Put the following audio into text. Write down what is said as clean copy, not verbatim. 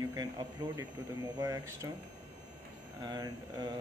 You can upload it to the MobaXterm, and